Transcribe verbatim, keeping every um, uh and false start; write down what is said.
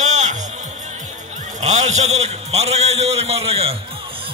Archa marraga haydavering, marraga.